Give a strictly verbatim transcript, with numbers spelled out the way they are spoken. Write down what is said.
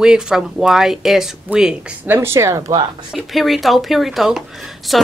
Wig from Y S Wigs. Let me show you the box. Period though, period though. So.